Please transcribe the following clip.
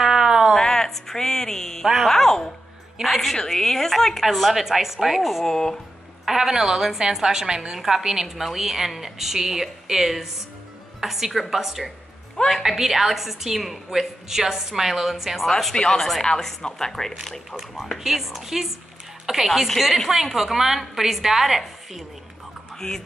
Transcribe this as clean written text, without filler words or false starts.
That's pretty. Wow. Wow. You know, actually, his like... I love its ice spikes. Ooh. I have an Alolan Sandslash in my Moon copy named Moe, and she is a secret buster. What? Like, I beat Alex's team with just my Alolan Sandslash. Well, let's be honest, like, Alex is not that great at playing Pokemon. He's good at playing Pokemon, but he's bad at feeling Pokemon. He